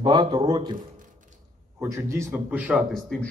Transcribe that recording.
Багато років хочу дійсно пишатись тим,